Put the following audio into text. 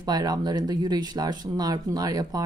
Bayramlarında yürüyüşler, şunlar bunlar yapar.